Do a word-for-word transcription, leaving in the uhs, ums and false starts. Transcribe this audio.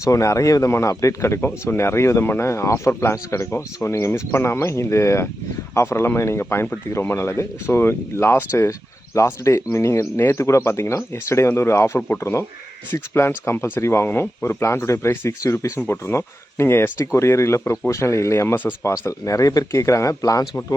So நிறைய விதமான update கிடைக்கும். ஸோ நிறைய விதமான ஆஃபர் பிளான்ஸ் கிடைக்கும். ஸோ நீங்கள் மிஸ் பண்ணாமல் இந்த ஆஃபர் எல்லாமே நீங்கள் பயன்படுத்திக்க ரொம்ப நல்லது. So last last day நீங்கள் நேற்று கூட பார்த்தீங்கன்னா, எஸ்டர்டே வந்து ஒரு ஆஃபர் போட்டிருந்தோம். Six plants compulsory வாங்கணும், ஒரு பிளான்ட்டுடைய ப்ரைஸ் சிக்ஸ்டி ருபீஸ்னு போட்டிருந்தோம். நீங்கள் எஸ்டி கொரியர் இல்லை ப்ரொபோஷனல் இல்லை எம்எஸ்எஸ் பார்சல் நிறைய பேர் கேட்குறாங்க. பிளான்ஸ் மட்டும்.